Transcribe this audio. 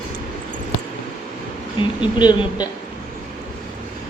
இப்படி ஒரு முட்டை.